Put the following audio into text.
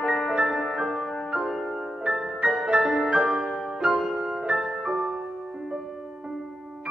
(no speech)